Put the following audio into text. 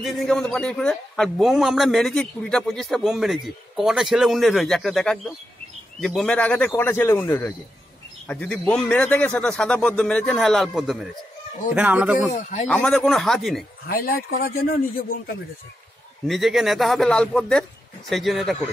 দিনকে মধ্যে পাঠিয়ে করে। আর বোম আমরা মেরেছি, 20টা 25টা বোম মেরেছি, কটা ছেলে উন্ডেড হয়েছে একটা দেখাক তো, যে বোমের আঘাতে কটা ছেলে উন্ডেড হয়েছে। আর যদি বোম মেরে থাকে সেটা সাদা পদ্ম মেরেছেন, হ্যাঁ লাল পদ্ম মেরেছে। এখানে আমাদের কোনো হাতই নেই। হাইলাইট করার জন্য নিজে বোমটা মেরেছে, নিজেকে নেতা হবে লাল পদ্মের, সেই জন্য এটা করে।